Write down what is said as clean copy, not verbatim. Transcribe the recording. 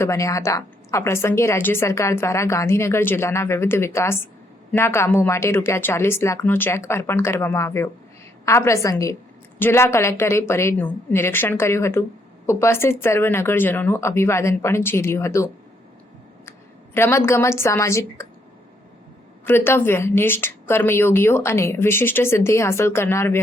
બન્યા હતા. આ પ્રસંગે રાજ્ય સરકાર દ્વારા ગાંધીનગર જિલ્લાના વિવિધ વિકાસના કામો માટે રૂપિયા 40 લાખનો ચેક અર્પણ કરવામાં આવ્યો. આ પ્રસંગે જિલ્લા કલેક્ટરે પરેડનું નિરીક્ષણ કર્યું હતું. ઉપસ્થિત સર્વ નગરજનોનું અભિવાદન પણ ઝીલ્યું હતું. રમતગમત, સામાજિક કર્તવ્યનિષ્ઠ કર્મયોગીઓ અને વિશિષ્ટ સિદ્ધિ હાંસલ કરનાર.